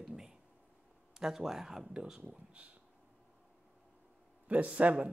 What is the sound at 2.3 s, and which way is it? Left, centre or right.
Speech, right.